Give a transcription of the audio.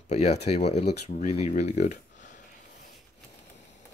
But yeah, I tell you what, it looks really, really good.